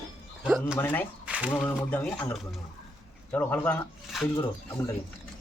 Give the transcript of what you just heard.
উনুন বানিয়ে নাই, পুরোনো উনুনের মধ্যে আমি আঙ্গার করে নেবো। চলো ভালো করে তৈরি করো আগুনটাকে।